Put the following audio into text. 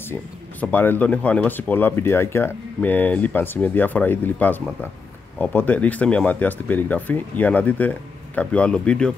Στο παρελθόν έχω ανεβάσει πολλά βιντεάκια με λίπανση, με διάφορα είδη λιπάσματα. Οπότε ρίξτε μια ματιά στην περιγραφή για να δείτε κάποιο άλλο βίντεο.